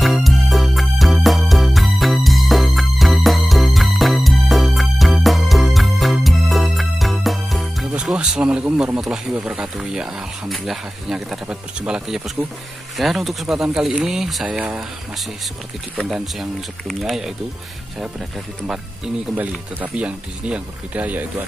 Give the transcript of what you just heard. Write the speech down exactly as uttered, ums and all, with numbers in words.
Ya bosku, assalamualaikum warahmatullahi wabarakatuh. Ya alhamdulillah akhirnya kita dapat berjumpa lagi ya bosku. Dan untuk kesempatan kali ini saya masih seperti di konten yang sebelumnya, yaitu saya berada di tempat ini kembali. Tetapi yang di sini yang berbeda yaitu